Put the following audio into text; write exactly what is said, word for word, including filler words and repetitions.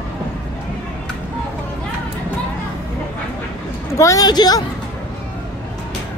Go in there, Gio.